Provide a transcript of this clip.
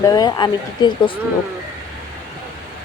वेळ आम्ही तिथेच बसलो.